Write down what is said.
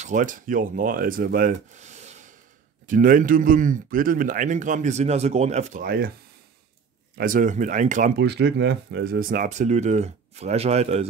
Schrott hier, ne? Also, weil die neuen Dumbum Brittle mit 1 Gramm, die sind ja sogar ein F3. Also mit 1 Gramm pro Stück, ne? Also das ist eine absolute Frechheit. Also.